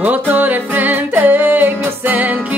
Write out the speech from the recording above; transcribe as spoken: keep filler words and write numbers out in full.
Oto refren tej piosenki.